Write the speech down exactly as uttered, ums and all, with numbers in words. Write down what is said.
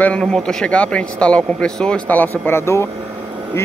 Esperando o motor chegar pra gente instalar o compressor, instalar o separador.